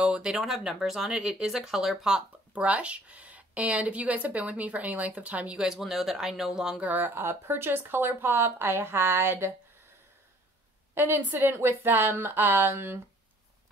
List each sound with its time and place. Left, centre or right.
0.0 s a sound: centre
0.3 s speech: centre
2.5 s a woman's voice: right
5.6 s speech: centre
6.8 s speech: right
7.2 s speech: right
11.0 s speech: right